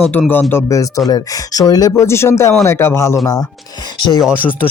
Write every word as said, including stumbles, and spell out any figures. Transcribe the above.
নতুন গন্তব্যস্থলের। শরীরের পজিশন তেমন একটা ভালো না। সেই অসুস্থ।